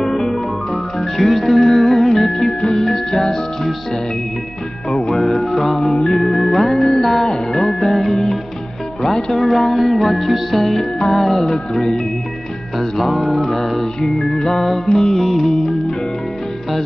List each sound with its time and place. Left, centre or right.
0.0 s music: centre
4.9 s music: centre
5.2 s music: centre